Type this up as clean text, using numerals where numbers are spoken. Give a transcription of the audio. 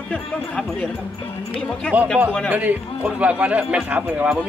ต้องถามหมอเอกนะครับ มีหมอแคนประจำตัวแล้ว เดี๋ยวนี้ผมว่าก่อนนะ แม่นถามเพิ่นก็ว่าบ่ม